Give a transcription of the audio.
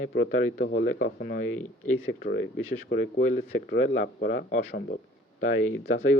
প্রতারিত হলে কখনোই এই সেক্টরে, বিশেষ করে কোয়েলের সেক্টরে লাভ করা অসম্ভব। তাই যাচাই।